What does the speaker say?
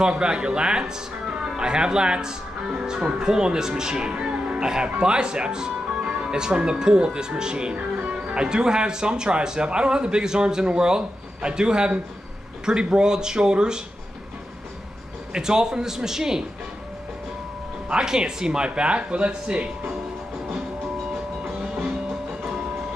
Talk about your lats. I have lats. It's from pulling this machine. I have biceps. It's from the pull of this machine. I do have some tricep. I don't have the biggest arms in the world. I do have pretty broad shoulders. It's all from this machine. I can't see my back, but let's see.